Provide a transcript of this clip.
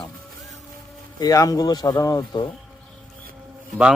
এই আমগুলো সাধারণত।